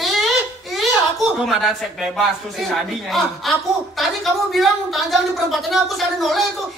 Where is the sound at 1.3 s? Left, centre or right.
Centre.